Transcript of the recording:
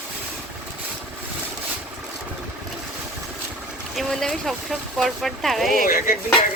এর মধ্যে আমি সব সব পরপর দাঁড়াই। এক একদিন।